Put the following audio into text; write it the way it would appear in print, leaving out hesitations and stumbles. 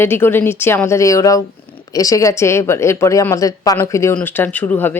Ready করে নিচ্ছি। আমাদের ওরাও এসে গেছে, এরপরে আমাদের পানখিলি অনুষ্ঠান শুরু হবে।